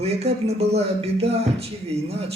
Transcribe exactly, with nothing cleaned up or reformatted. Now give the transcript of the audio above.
Бо яка б не була біда, чи війна,